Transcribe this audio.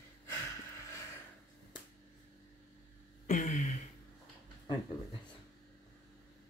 Ecco, vedete.